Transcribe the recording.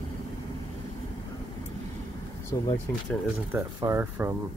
So Lexington isn't that far from